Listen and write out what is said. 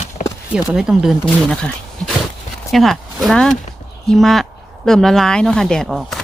เกี่ยวก็เลยต้องเดินตรงนี้นะคะ เนี่ยค่ะเวลาหิมะเริ่มละลายเนาะค่ะแดดออก